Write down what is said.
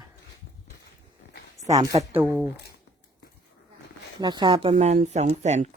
สามประตู ราคาประมาณ200,000